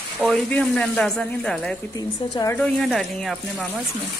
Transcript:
Oil भी हमने अंदाज़ा नहीं डाला है, कोई 3 से 4 डोइयाँ डाली हैं आपने मामा इसमें।